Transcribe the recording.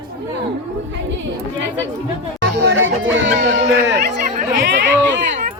তুলে।